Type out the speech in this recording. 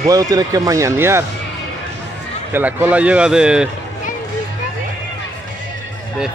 Juego tiene que mañanear. Que la cola llega de